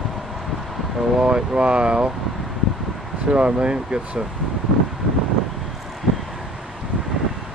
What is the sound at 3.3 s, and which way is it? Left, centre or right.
Speech, right.